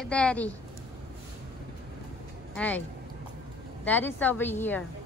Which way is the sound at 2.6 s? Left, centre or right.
Centre.